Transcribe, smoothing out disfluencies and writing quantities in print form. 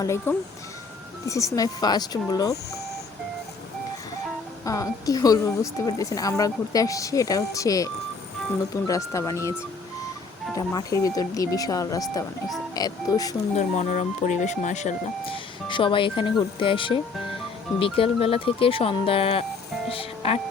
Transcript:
আলাইকুম। This is my first blog. কি বলবো বুঝতে পারতেছেন, আমরা ঘুরতে আসছি। এটা হচ্ছে নতুন রাস্তা বানিয়েছে, এটা মাঠের ভিতর দিয়ে বিশাল রাস্তা বানিয়েছে। এত সুন্দর মনোরম পরিবেশ, মাশাআল্লাহ। সবাই এখানে ঘুরতে আসে বিকালবেলা থেকে সন্ধ্যা 8।